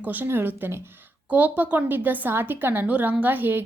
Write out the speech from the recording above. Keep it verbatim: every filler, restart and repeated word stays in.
Question ಹೇಳುತ್ತೇನೆ. ಕೋಪಗೊಂಡಿದ್ದ ಸಾಧಿಕನನ್ನು ರಂಗ ಹೇಗೆ?